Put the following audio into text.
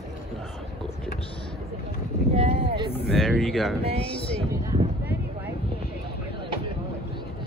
Oh, gorgeous. Yes. There he goes. Amazing.